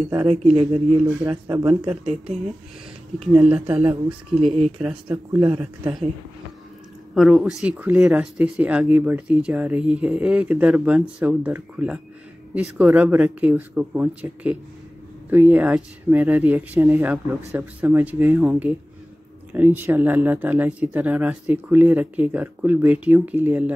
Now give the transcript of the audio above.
सितारा के लिए अगर ये लोग रास्ता बंद कर देते हैं, लेकिन अल्लाह ताला उसके लिए एक रास्ता खुला रखता है और वो उसी खुले रास्ते से आगे बढ़ती जा रही है। एक दर बंद सौ दर खुला, जिसको रब रखे उसको कौन चखे। तो ये आज मेरा रिएक्शन है, आप लोग सब समझ गए होंगे। और इंशाअल्लाह अल्लाह ताला इसी तरह रास्ते खुले रखेगा और कुल बेटियों के लिए अल्लाह।